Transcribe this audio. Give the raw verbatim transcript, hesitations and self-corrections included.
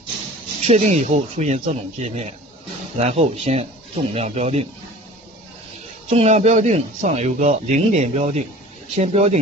确定以后出现这种界面，然后先重量标定，重量标定上有个零点标定，先标定。